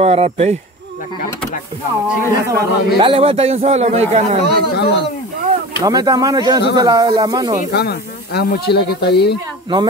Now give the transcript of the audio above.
Va a agarrar pez. Dale vuelta de un solo, mexicano. No metas mano, que no ensucia la mano. Cama, la mochila que está ahí. No.